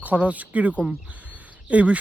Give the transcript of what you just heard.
খরচ কীরকম, এই বিষয়ে।